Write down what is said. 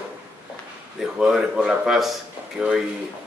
De Jugadores por la Paz, que hoy